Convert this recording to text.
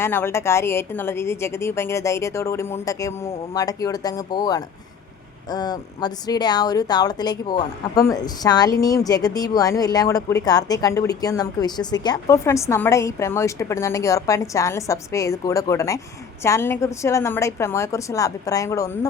ഞാൻ അവളുടെ കാര്യം ഏറ്റെന്നുള്ള രീതിയിൽ ജഗദീപ് ഭയങ്കര ധൈര്യത്തോടു കൂടി മുണ്ടൊക്കെ മടക്കി കൊടുത്തങ്ങ് പോവുകയാണ്. മധുശ്രീയുടെ ആ ഒരു താവളത്തിലേക്ക് പോവുകയാണ്. അപ്പം ശാലിനിയും ജഗദീപും അനു എല്ലാം കൂടെ കൂടി കാർത്തിയെ കണ്ടുപിടിക്കുമെന്ന് നമുക്ക് വിശ്വസിക്കാം. അപ്പോൾ ഫ്രണ്ട്സ്, നമ്മുടെ ഈ പ്രമോ ഇഷ്ടപ്പെടുന്നുണ്ടെങ്കിൽ ഉറപ്പായിട്ടും ചാനൽ സബ്സ്ക്രൈബ് ചെയ്ത് കൂടെ കൂടണേ. ചാനലിനെ കുറിച്ചുള്ള നമ്മുടെ ഈ പ്രമോയെക്കുറിച്ചുള്ള അഭിപ്രായം കൂടെ ഒന്ന്